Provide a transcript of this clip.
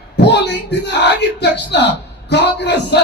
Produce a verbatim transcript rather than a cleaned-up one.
Polling ದಿನ ಆಗಿದ ತಕ್ಷಣ ಕಾಂಗ್ರೆಸ್.